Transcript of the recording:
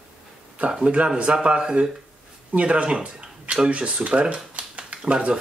Tak, mydlany zapach, niedrażniący. To już jest super. Bardzo